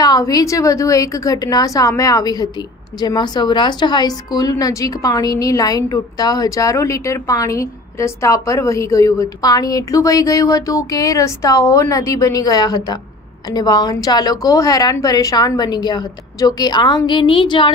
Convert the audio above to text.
આવી જ વધુ એક ઘટના સામે આવી હતી, જેમાં સૌરાષ્ટ્ર હાઈસ્કૂલ નજીક પાણીની લાઇન તૂટતા હજારો લીટર પાણી રસ્તા પર વહી ગયું હતું. પાણી એટલું વહી ગયું હતું કે રસ્તાઓ નદી બની ગયા હતા અને વાહન ચાલકો હેરાન પરેશાન બની ગયા હતા. જો કે આ અંગેની જાણ